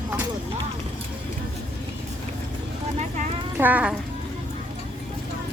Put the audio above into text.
ของหล่นเนาะ โทษนะคะ ค่ะ